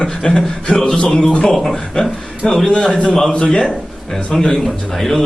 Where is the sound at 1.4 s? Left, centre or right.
Centre.